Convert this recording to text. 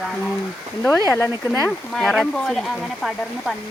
എന്തോരെയല്ല നിൽക്കുന്നേ? മരം പോലെ അങ്ങനെ പടർന്ന്.